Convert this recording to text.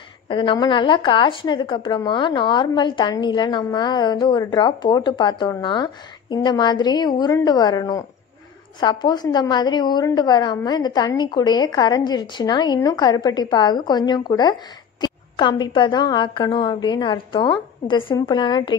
அது நம்ம நல்லா காய்ச்சினதுக்கப்புறமா நார்மல் தண்ணியில் நம்ம அதை வந்து ஒரு ட்ராப் போட்டு பார்த்தோன்னா இந்த மாதிரி உருண்டு வரணும். சப்போஸ் இந்த மாதிரி உருண்டு வராமல் இந்த தண்ணி கூடயே கரைஞ்சிருச்சுன்னா இன்னும் கருப்பட்டி பாகு கொஞ்சம் கூட கம்பி பதம் ஆக்கணும் அப்படின்னு அர்த்தம். இந்த சிம்பிளான ட்ரிக்.